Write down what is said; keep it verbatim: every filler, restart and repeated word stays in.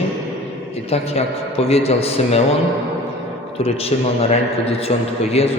I tak jak powiedział Symeon, który trzymał na ręku dzieciątko Jezus,